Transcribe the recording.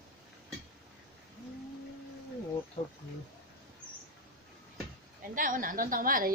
Ntaj ua nam ntau ntau mas.